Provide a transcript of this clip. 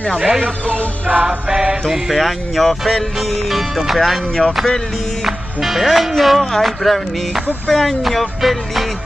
Mi amor. Cumpleaños feliz, cumpleaños feliz, cumpleaños, ay Brownie, cumpleaños feliz.